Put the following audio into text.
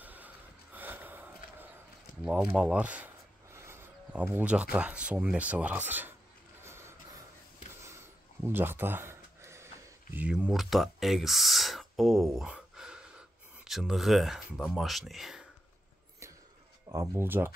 Бул алмалар. А бул жакта сонун нерсе бар азыр. Бул жакта юмурта, eggs, о, чыныгы домашний. А бул жак.